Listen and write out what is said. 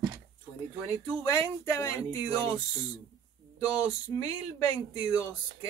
2022, 2022, 2022.